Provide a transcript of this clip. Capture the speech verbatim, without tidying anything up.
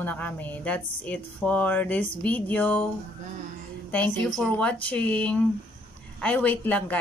Muna kami. That's it for this video. Bye. Thank you for watching. Ay, wait lang guys.